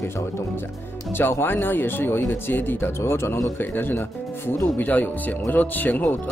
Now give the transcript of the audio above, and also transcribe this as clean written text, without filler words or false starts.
可以稍微动一下。脚踝呢也是有一个接地的，左右转动都可以，但是呢幅度比较有限。我说前后。